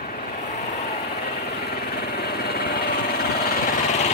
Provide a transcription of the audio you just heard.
(no speech)